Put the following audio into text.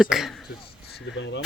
Sen.